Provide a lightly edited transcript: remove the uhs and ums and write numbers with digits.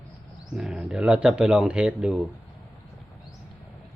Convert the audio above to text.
เดี๋ยวเราจะไปลอง test ดู